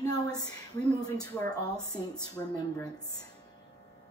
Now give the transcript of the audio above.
Now as we move into our All Saints Remembrance.